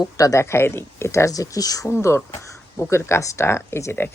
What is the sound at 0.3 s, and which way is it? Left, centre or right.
Speech, left.